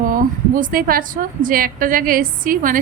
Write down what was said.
বুঝতেই পারছো যে একটা জায়গায় এসেছি, মানে।